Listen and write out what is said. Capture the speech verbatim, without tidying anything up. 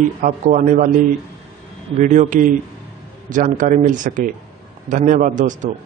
आपको आने वाली वीडियो की जानकारी मिल सके। धन्यवाद दोस्तों।